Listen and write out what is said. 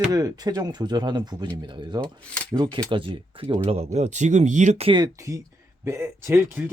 최종 조절하는 부분입니다. 그래서 이렇게까지 크게 올라가고요. 지금 이렇게 제일 길게.